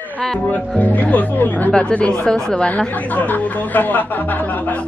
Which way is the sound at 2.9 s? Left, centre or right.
Left.